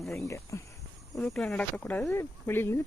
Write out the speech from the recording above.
இங்கே உள்ளுக்குள்ளே நடக்கக்கூடாது, வெளியிலேருந்து.